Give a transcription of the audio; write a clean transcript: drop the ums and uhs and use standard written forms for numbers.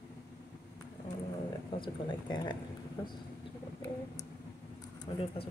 I don't know, it's supposed to go like that. Or do it supposed to